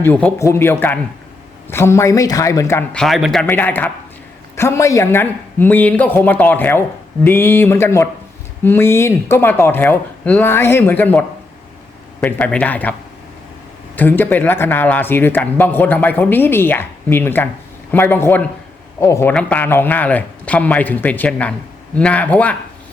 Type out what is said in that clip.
อยู่ภพภูมิเดียวกัน ทำไมไม่ทายเหมือนกันทายเหมือนกันไม่ได้ครับ ถ้าไม่อย่างนั้นมีนก็คงมาต่อแถว ดีเหมือนกันหมด มีนก็มาต่อแถวร้ายให้เหมือนกันหมด เป็นไปไม่ได้ครับ ถึงจะเป็นลัคนาราศีด้วยกัน บางคนทำไมเขาดีดีอ่ะมีนเหมือนกันทำไมบางคน โอ้โห น้ำตานองหน้าเลยทำไมถึงเป็นเช่นนั้นนะเพราะว่า